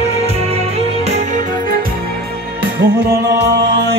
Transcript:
ܢܘܗܪܐ.